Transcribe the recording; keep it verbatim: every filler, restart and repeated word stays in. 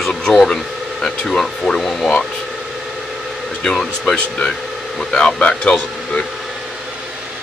Absorbing at two hundred forty-one watts. It's doing what it's supposed to do, what the Outback tells it to do.